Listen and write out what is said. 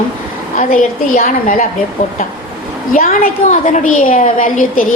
அதை எடுத்து யானை மேலே அப்படியே போட்டான். யானைக்கும் அதனுடைய வேல்யூ.